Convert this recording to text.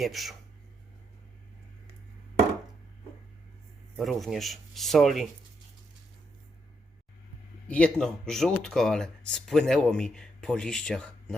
Pieprzu. Również soli. Jedno żółtko, ale spłynęło mi po liściach.